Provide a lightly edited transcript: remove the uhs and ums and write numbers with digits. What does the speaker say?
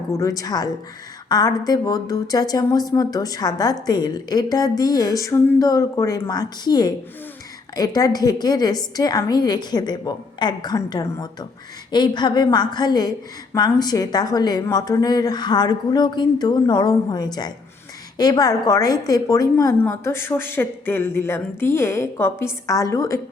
গুঁড়ো ঝাল, আর দেব 2 চা চামচ মতো সাদা তেল। এটা দিয়ে সুন্দর করে মাখিয়ে এটা ঢেকে রেস্টে আমি রেখে দেব 1 ঘন্টার মতো। এইভাবে মাখালে মাংসে তাহলে মটনের হাড়গুলো কিন্তু নরম হয়ে যায়। এবার কড়াইতে পরিমাণ মতো সর্ষের তেল দিলাম, দিয়ে কপিস আলু।